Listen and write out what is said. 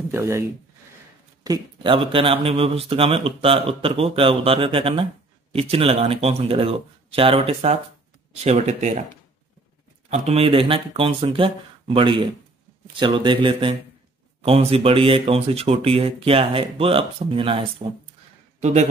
संख्या हो जाएगी। ठीक, अब कहना अपनी पुस्तिका में उत्तर को क्या उतार कर क्या करना है, ये चिन्ह लगाने, कौन संख्या देखो 4/7, 6/13। अब तुम्हें ये देखना कि कौन सी संख्या बड़ी है। चलो देख लेते हैं कौन सी बड़ी है, कौन सी छोटी है, क्या है, वो अब समझना है इसको। तो देखो।